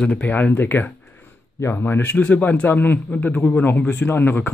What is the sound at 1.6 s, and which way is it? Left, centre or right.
A man's voice, left.